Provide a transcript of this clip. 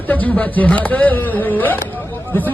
जीवाचे हाल.